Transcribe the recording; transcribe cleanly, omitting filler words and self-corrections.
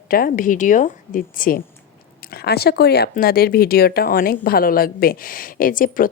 একটা ভিডিও দিচ্ছি। আশা করি আপনাদের ভিডিওটা অনেক ভালো লাগবে। এই যে।